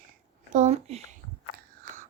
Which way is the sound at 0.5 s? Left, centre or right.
Right.